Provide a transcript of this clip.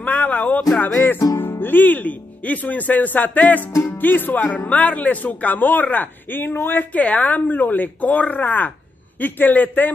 Otra vez Lili y su insensatez quiso armarle su camorra, y no es que AMLO le corra y que le